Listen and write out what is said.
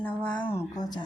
ระวังก็จะ